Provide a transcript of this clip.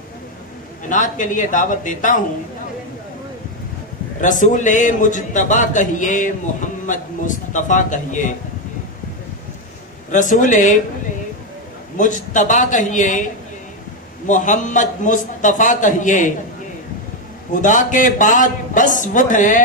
नात के लिए दावत देता हूँ। रसूले मुज्तबा कहिए, मोहम्मद मुस्तफ़ा कहिए। रसूले मुज्तबा कहिए, मोहम्मद मुस्तफ़ा कहिए। खुदा के बाद बस वो हैं।